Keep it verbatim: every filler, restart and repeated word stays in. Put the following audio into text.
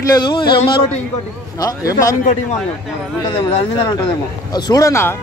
లేదు. ఎంఆర్ ఇంకోటి ఇంకోటి ఎంఆర్ ఇంకోటి ఉంటుందేమో, దాని మీద ఉంటుందేమో. చూడన్నా.